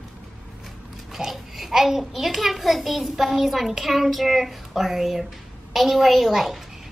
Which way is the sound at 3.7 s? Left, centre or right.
Centre.